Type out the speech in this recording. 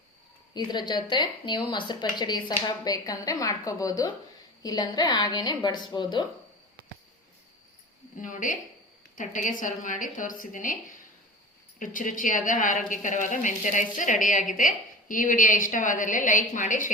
ಇದರ ಜೊತೆ ನೀವು ಮೊಸರು ಪಚ್ಚಡಿ ಸಹ ಬೇಕಂದರೆ ಮಾಡ್ಕೋಬೋದು, ಇಲ್ಲಾಂದರೆ ಹಾಗೇನೆ ಬಡಿಸ್ಬೋದು. ನೋಡಿ, ತಟ್ಟೆಗೆ ಸರ್ವ್ ಮಾಡಿ ತೋರಿಸಿದ್ದೀನಿ. ರುಚಿ ರುಚಿಯಾದ ಆರೋಗ್ಯಕರವಾದ ಮೆಂತ್ಯ ರೈಸ್ ರೆಡಿಯಾಗಿದೆ. ಈ ವಿಡಿಯೋ ಇಷ್ಟವಾದಲ್ಲಿ ಲೈಕ್ ಮಾಡಿ.